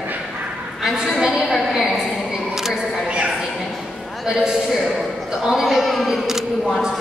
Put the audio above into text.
I'm sure many of our parents can agree with the first part of that statement, but it's true. The only way we can be the people we want to